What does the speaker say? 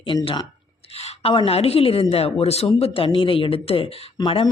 என்றான். அவன் அருகில் இருந்த ஒரு சொம்பு தண்ணீரை எடுத்து.